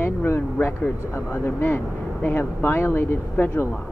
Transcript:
Men ruin records of other men. They have violated federal law.